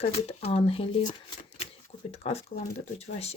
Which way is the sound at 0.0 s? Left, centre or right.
Left.